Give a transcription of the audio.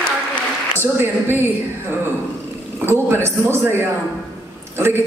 Šodien bija Gulbenes muzejā.